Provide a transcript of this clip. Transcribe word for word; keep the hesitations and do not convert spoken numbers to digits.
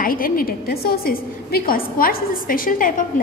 Light and detector sources. Because quartz is a special type of glass.